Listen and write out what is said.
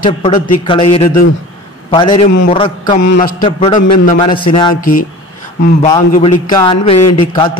നഷ്ടപ്പെടുത്തിക്കളയരുത്. പലരും ഉറക്കം നഷ്ടപ്പെടുമെന്ന് മനസ്സിലാക്കി ബാങ്ക് വിളിക്കാൻ വേണ്ടി കാത്തു.